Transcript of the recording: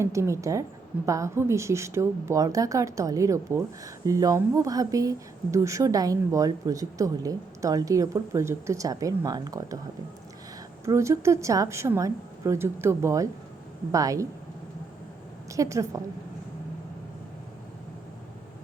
Centimetre বাহু বিশিষ্ট বর্গাকার তলের ওপর লম্বভাবে 200 ডাইন বল প্রযুক্ত হলে তলটির ওপর প্রযুক্ত চাপের মান কত হবে? প্রযুক্ত চাপ সমান প্রযুক্ত বল বাই ক্ষেত্রফল।